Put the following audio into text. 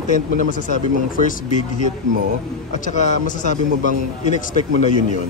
Content mo na masasabi mong first big hit mo at saka masasabi mo bang in-expect mo na yun yun?